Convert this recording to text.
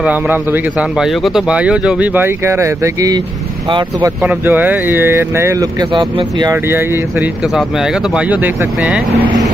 राम राम सभी किसान भाइयों को। तो भाइयों जो भी भाई कह रहे थे कि 855 अब जो है ये नए लुक के साथ में CRDI series के साथ में आएगा, तो भाइयों देख सकते हैं।